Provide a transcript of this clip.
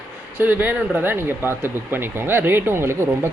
So இது வேணுன்றதை நீங்கள் பார்த்து புக் பண்ணிக்கோங்க. ரேட்டும் உங்களுக்கு ரொம்ப